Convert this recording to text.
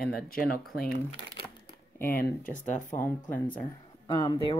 And the Gentle Clean and just a foam cleanser. They